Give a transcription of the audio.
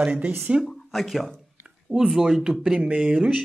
45, aqui, ó, os 8 primeiros.